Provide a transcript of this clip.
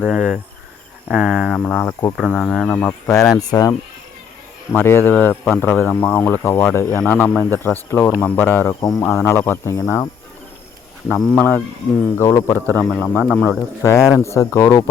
நம்மளால் கூப்பிட்ருந்தாங்க. நம்ம பேரண்ட்ஸை மரியாதை பண்ணுற விதமாக அவங்களுக்கு அவார்டு. ஏன்னா நம்ம இந்த ட்ரஸ்ட்டில் ஒரு மெம்பராக இருக்கோம். அதனால் பார்த்திங்கன்னா நம்மளை கௌரவப்படுத்துகிறோம் இல்லாமல் நம்மளுடைய பேரண்ட்ஸை கௌரவ.